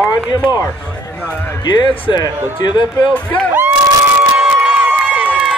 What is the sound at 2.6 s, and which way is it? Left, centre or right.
Speech, left.